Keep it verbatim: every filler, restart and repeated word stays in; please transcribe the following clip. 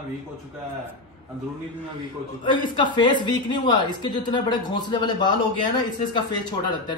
Week हो चुका है, अंदरूनी भी मैं वीक हो चुका हूँ। इसका फेस वीक नहीं हुआ, इसके जो इतने बड़े घोंसले वाले बाल हो गए हैं ना, इससे इसका फेस छोटा लगता है।